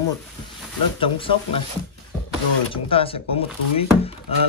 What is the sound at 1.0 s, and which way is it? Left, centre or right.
Speech, centre.